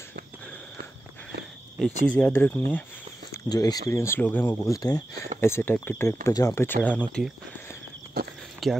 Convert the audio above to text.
एक चीज़ याद रखनी है, जो एक्सपीरियंस लोग हैं वो बोलते हैं ऐसे टाइप के ट्रैक पे जहाँ पे चढ़ान होती है क्या।